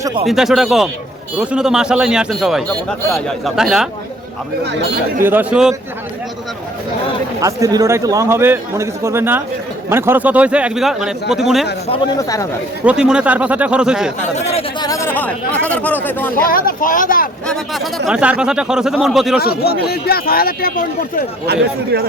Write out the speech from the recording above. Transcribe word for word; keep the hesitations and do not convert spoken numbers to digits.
তিন চারশো টাকা কম। রসুনও তো মাশাআল্লাহ নিয়ে আসছেন সবাই, তাই না? প্রিয় দর্শক, আজকের ভিডিওটা একটু লং হবে, মনে কিছু করবেন না। মানে খরচ কত হয়েছে এক বিঘা, মানে প্রতি মনে? সর্বনিম্ন চার হাজার। প্রতি মনে চার পাঁচ হাজার টাকা খরচ হয়েছে। মানে চার পাঁচ হাজার টাকা খরচ হয়েছে মন প্রতি রসুন। ছয় হাজার টাকা পয়েন্ট পড়ছে।